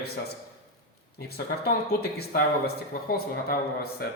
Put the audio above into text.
Гіпсокартон, кутики ставили, стеклохолст, виготовлювали все.